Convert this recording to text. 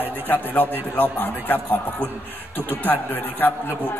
นะครับในรอบนี้เป็นรอบเหมานะครับขอบพระคุณทุกท่านด้วยนะครับระบุ